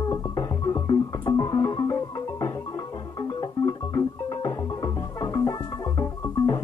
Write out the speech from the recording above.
(no speech)